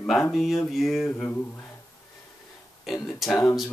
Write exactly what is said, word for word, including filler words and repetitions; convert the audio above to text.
Remind me of you and the times.